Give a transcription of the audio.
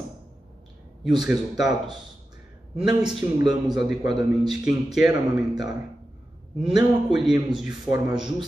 E os resultados? Não estimulamos adequadamente quem quer amamentar, não acolhemos de forma justa.